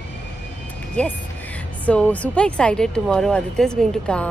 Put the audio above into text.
Yes, so super excited. Tomorrow Aditya is going to come.